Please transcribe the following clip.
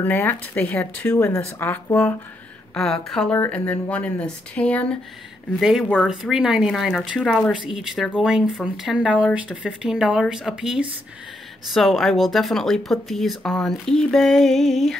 Bernat. They had two in this aqua color and then one in this tan. And they were $3.99 or $2 each. They're going from $10 to $15 a piece. So I will definitely put these on eBay.